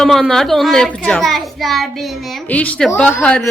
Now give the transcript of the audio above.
Zamanlarda onunla yapacağım. Arkadaşlar benim. İşte Bahar'ın.